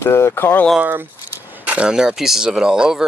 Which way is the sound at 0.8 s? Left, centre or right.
Right.